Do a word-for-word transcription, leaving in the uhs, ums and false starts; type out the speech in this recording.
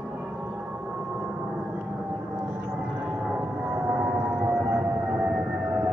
(no speech)